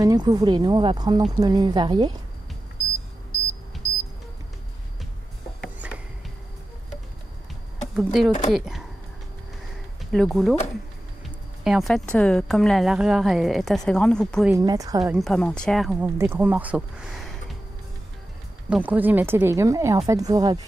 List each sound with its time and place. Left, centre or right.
0.0 s a woman's voice: centre
5.6 s a sound: centre
7.9 s a woman's voice: centre
10.1 s a woman's voice: centre
11.6 s a woman's voice: centre
14.5 s a woman's voice: centre
15.1 s a woman's voice: centre
18.7 s a woman's voice: centre